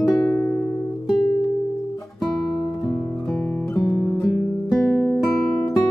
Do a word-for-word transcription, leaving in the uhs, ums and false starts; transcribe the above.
(no speech)